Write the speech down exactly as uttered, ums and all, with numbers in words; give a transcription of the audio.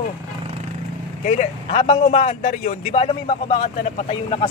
Kaya habang umaandar yun, di ba alam mo yung mga kumakanta na patay yung nakas